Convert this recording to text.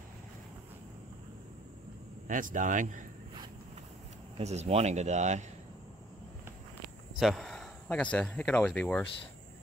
That's dying. This is wanting to die. So, like I said, it could always be worse.